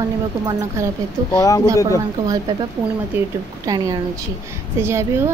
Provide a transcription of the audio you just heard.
ବନେଇବାକୁ ମନ ଖରାପ ହେତୁ, କିନ୍ତୁ ଆପଣମାନଙ୍କ ଭଲ ପାଇବା ପୁଣି ମୋତେ ୟୁଟ୍ୟୁବକୁ ଟାଣି ଆଣୁଛି। ସେ ଯାହା ବି ହଉ।